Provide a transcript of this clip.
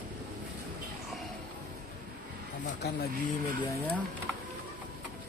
Tambahkan lagi medianya.